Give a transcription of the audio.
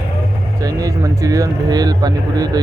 Chinese, Manchurian, bhel, panipuri, dahi.